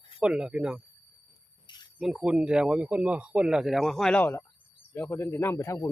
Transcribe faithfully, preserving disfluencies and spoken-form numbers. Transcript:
คนแล้วพี่น้อง มันคุณแสดงว่ามีคนมาคนแล้วแสดงว่าห้อยเล่าละเดี๋ยวคนนั้นจะนั่งไปทางพุ่น.